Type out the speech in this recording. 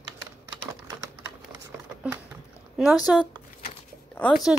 And also.